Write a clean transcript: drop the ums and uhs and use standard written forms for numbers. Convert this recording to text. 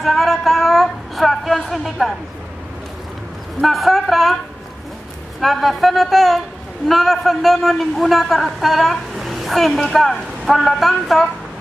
Llevar a cabo su acción sindical. Nosotras, las de CNT, no defendemos ninguna corruptela sindical. Por lo tanto,